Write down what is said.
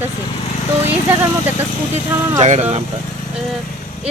তো এই জায়গার মধ্যে একটা স্কুটি থামানো। জায়গাটার নামটা? এই।